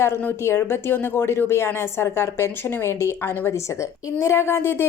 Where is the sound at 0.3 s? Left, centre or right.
Left.